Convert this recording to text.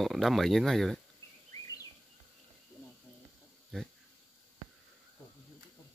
Đã mẩy như thế này rồi đấy. Đấy.